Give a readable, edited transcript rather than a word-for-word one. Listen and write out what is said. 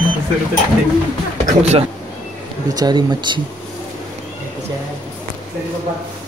बेचारी मच्छी.